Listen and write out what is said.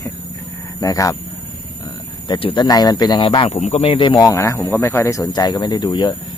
นะครับ แต่จุดด้านในมันเป็นยังไงบ้าง ผมก็ไม่ได้มองอะนะผมก็ไม่ค่อยได้สนใจก็ไม่ได้ดูเยอะ